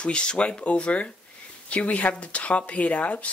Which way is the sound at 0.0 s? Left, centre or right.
Left.